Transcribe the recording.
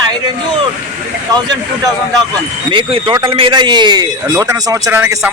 High range 1000, 2000 దాకా ఉంది. మీకు ఈ టోటల్ మీద ఈ నూతన సంవత్సరానికి.